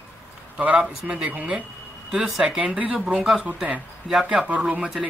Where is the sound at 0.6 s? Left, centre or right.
Centre.